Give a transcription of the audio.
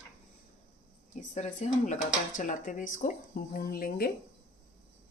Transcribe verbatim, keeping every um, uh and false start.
इस तरह से हम लगातार चलाते हुए इसको भून लेंगे।